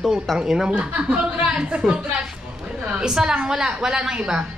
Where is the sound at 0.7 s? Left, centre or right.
Right.